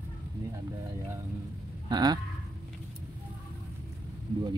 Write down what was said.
Ini ada yang 2.